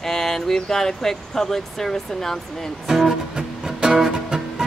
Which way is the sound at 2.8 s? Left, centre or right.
Centre.